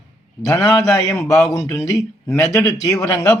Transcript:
ధనాదాయం బాగుంటుంది. మెదడు తీవ్రంగా.